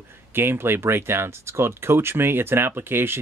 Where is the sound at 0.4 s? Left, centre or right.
Right.